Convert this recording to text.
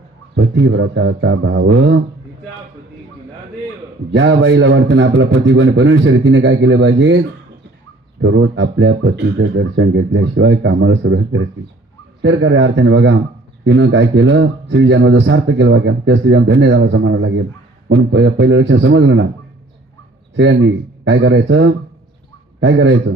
पतिव्रताचा भाव. तिचा पती तिला देव. ज्या बाईला वाटतं ना आपला पती कोणी परमेश्वर, तिने काय केलं पाहिजे? तर रोज आपल्या पतीचं दर्शन घेतल्याशिवाय कामाला सुरुवात करायची. तर खऱ्या अर्थाने बघा, तिनं काय केलं? स्त्री जन्माचं सार्थ केलं बघा. त्या स्त्री धन्य झाला असं म्हणावं लागेल. म्हणून पहिलं लक्षण समजलं ना स्त्रियांनी काय करायचं, काय करायचं?